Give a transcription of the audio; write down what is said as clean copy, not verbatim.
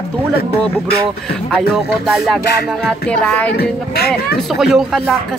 Tulad bobo bro, ayoko talaga mga tirahin yun. Eh, gusto ko yung kalakas.